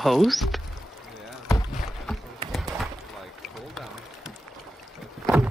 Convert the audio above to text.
Host? Yeah, and some sort of like cooldown.